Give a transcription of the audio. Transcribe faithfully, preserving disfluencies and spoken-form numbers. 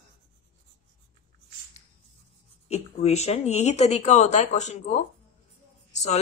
equation. यही तरीका होता है क्वेश्चन को सॉल्व।